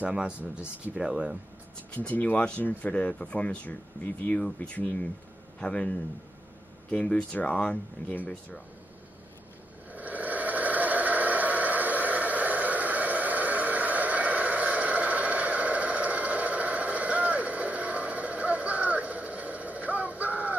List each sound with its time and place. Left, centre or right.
0.9 s speech: centre
2.0 s speech: left
5.6 s speech: left
8.1 s speech: left
9.9 s a sound: right